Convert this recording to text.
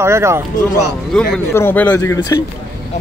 கேக்கா ஜூம் பண்ணி ஒரு மொபைலை வச்சுக்கிட்டு சை.